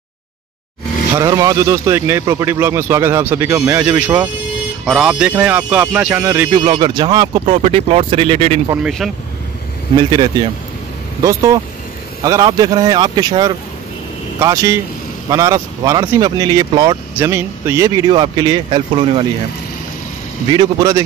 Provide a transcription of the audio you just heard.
हर हर महादेव दोस्तों, एक नए प्रॉपर्टी ब्लॉग में स्वागत है आप सभी का। मैं अजय विश्वा और आप देख रहे हैं आपका अपना channel review blogger, जहां आपको प्रॉपर्टी प्लॉट से रिलेटेड इन्फॉर्मेशन मिलती रहती है। दोस्तों, अगर आप देख रहे हैं आपके शहर काशी, बनारस, वाराणसी में अपने लिए प्लॉट ज़मीन, तो ये वीडियो आपके लिए हेल्पफुल होने वाली है। वीडियो को पूरा देखिए।